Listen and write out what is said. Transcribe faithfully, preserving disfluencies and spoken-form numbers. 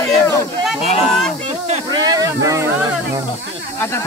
No, no, no.